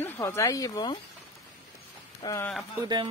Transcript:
Hojaiyébong. Appídém.